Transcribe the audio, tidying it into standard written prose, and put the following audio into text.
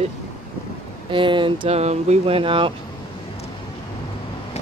And we went out.